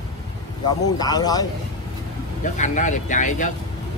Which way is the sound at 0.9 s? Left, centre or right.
Centre.